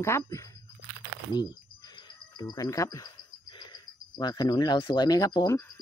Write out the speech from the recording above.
ครับ นี่ ดูกันครับ ว่าขนุนเราสวยไหมครับผม